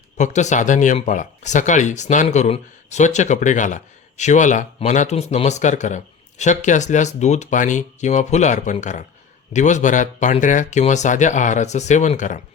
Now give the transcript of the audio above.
फक्त साधा नियम पाळा. सकाळी स्नान करून स्वच्छ कपडे घाला. शिवाला मनातून नमस्कार करा. शक्य असल्यास दूध, पाणी किंवा फुलं अर्पण करा. दिवसभरात पांढऱ्या किंवा साध्या आहाराचं सेवन करा.